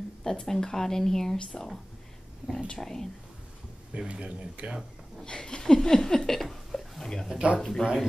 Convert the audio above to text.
That's been caught in here, so we're gonna try and. Maybe you guys need a cap. I talked to Brian.